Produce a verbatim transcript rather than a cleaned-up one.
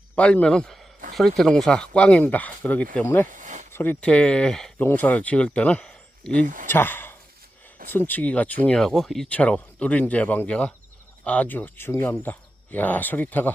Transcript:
빨면은 서리태 농사 꽝입니다. 그렇기 때문에 서리태 농사를 지을 때는 일 차 순치기가 중요하고 이 차로 노린재 방제가 아주 중요합니다. 야, 서리태가.